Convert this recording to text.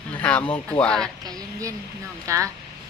5 โมงกว่า อากาศก็เย็นๆพี่น้องจ้า